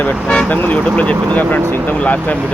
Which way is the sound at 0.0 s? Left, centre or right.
Left.